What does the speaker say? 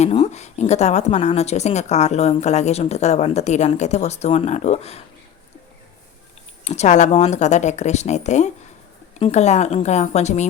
నేను ఇంకా తర్వాత మా నాన్న వచ్చేసి ఇంకా కార్లో ఇంకా లగేజ్ ఉంటుంది కదా, వంట తీయడానికి అయితే వస్తూ ఉన్నాడు. చాలా బాగుంది కదా డెకరేషన్ అయితే. ఇంకా కొంచెం.